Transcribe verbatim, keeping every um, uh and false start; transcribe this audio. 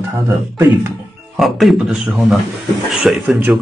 它的背部。好，背部的时候呢，水分就。